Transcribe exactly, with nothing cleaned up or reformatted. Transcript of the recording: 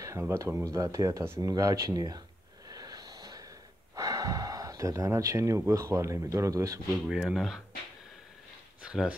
ალბათ ორმოცდაათი ათასი, ნუ გააჩნია. და დანარჩენი უკვე ხვალ, იმიტომ რომ დღეს უკვე გვიანა ცხრა.